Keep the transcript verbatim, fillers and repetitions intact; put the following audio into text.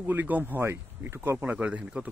গুলি গম হয় একটু কল্পনা করে দেখেন কত।